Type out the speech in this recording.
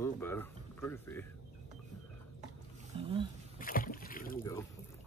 A little better. Pretty fish. There we go.